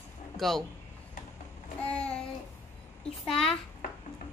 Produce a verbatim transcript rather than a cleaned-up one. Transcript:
Go. Uh, isa.